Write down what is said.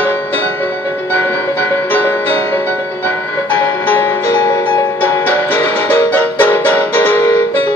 (no speech)